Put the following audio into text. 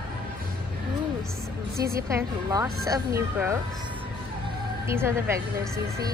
Ooh, ZZ plant, lots of new growth. These are the regular ZZ.